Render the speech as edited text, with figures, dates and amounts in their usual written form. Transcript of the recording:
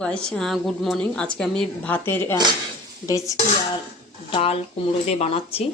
Guys, good morning. আজকে আমি ভাতের ডেচকি আর ডাল কুমড়ো দিয়ে বানাচ্ছি।